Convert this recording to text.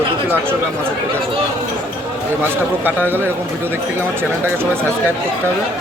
2 kilo 800 গ্রাম মাছ হচ্ছে। দেখো এই মাছটা পুরো কাটা হয়ে গেলে। এরকম ভিডিও দেখতে গেলে আমার চ্যানেলটাকে সবাই সাবস্ক্রাইব করতে হবে।